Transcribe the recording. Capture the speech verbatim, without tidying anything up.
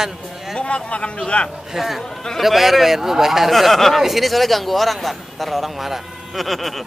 Bu mau makan juga. Udah bayar, bayar dulu, bayar. Udah. Di sini soalnya ganggu orang, Pak. Ntar orang marah.